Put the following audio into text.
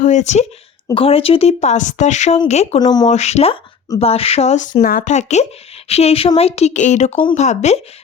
হয়েছে। ঘরে যদি পাস্তার সঙ্গে কোনো মশলা বা সস না থাকে, সেই সময় ঠিক এইরকমভাবে।